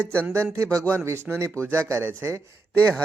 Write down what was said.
ચંદનથી ભગવાન વિષ્ણુની પૂજા કરે છે તે.